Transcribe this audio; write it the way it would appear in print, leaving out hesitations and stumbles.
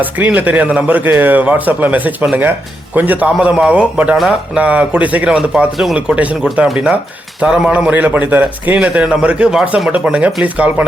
ஸ்க்ரீனில் தெரிய அந்த நம்பருக்கு வாட்ஸ்அப்பில் மெசேஜ் பண்ணுங்கள். கொஞ்சம் தாமதமாகும், பட் ஆனால் நான் கூடிய சீக்கிரம் வந்து பார்த்துட்டு உங்களுக்கு கொட்டேஷன் கொடுத்தேன் அப்படின்னா தரமான முறையில் பண்ணித்தரேன். ஸ்க்ரீனில் தெரிய நம்பருக்கு வாட்ஸ்அப் மட்டும் பண்ணுங்கள். ப்ளீஸ் கால் பண்ண.